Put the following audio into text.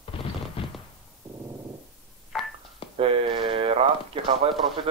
Ραφ και Χαβάη προωθείτε.